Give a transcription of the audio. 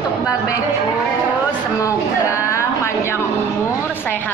Untuk Babehku, semoga panjang umur, sehat.